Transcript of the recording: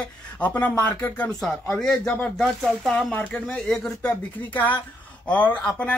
अपना मार्केट के अनुसार। अब ये जबरदस्त चलता है मार्केट में, 1 रुपया बिक्री का है और अपना।